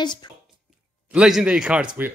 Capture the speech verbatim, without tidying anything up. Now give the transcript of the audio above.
Legendary cards. We